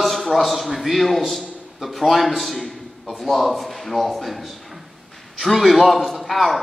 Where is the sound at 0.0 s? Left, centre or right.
Centre.